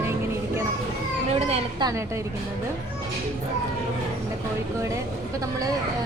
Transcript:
ഇങ്ങനെ ഇരിക്കണം. നമ്മളിവിടെ നിലത്താണ് കേട്ടോ ഇരിക്കുന്നത്. നമ്മുടെ കോഴിക്കോട് ഇപ്പോൾ നമ്മൾ.